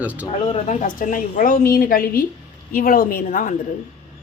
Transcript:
கஷ்டம். கழுவுறது தான் கஷ்டம்னா இவ்வளவு மீன் கழுவி இவ்வளவு மீன் தான் வந்துடுது.